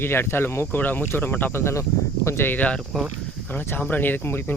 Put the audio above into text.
அடித்தாலும் மூச்சு விட மாட்டாப்புல இருந்தாலும் கொஞ்சம் இதாக இருக்கும். அதனால் சாம்பிராணி எதுக்கு முடிப்பேன்னு.